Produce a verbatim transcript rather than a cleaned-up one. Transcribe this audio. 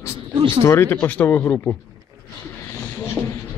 Створити поштову групу.